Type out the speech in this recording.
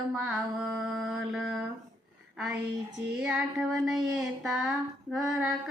मावल. आईची आठवण येता घरा.